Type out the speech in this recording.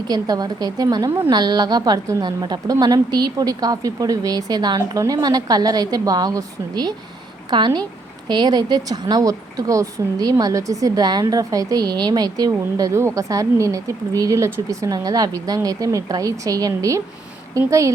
ఉడికేంత వరకు అయితే మనము నల్లగా పడుతుంది అనమాట. అప్పుడు మనం టీ పొడి, కాఫీ పొడి వేసే దాంట్లోనే మన కలర్ అయితే బాగా వస్తుంది. కానీ హెయిర్ అయితే చాలా ఒత్తుగా వస్తుంది. మళ్ళీ వచ్చేసి డాండ్రఫ్ అయితే ఏమైతే ఉండదు. ఒకసారి నేనైతే ఇప్పుడు వీడియోలో చూపిస్తున్నాను కదా, ఆ విధంగా అయితే మీరు ట్రై చేయండి. ఇంకా.